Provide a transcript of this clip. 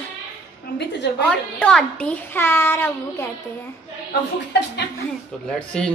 हम भी तजुर्बा। और ਤੁਹਾਡੀ खैर अबू कहते हैं। अबू कहते हैं। तो let's see.